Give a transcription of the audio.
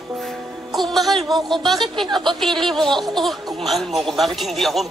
Kung mahal mo ako, bakit pinapapili mo ako? Kung mahal mo ako, bakit hindi ako ang